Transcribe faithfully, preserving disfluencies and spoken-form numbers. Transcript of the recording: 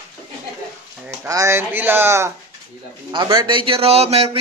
Eh, kain, pila. Happy birthday, Jerome. Merry.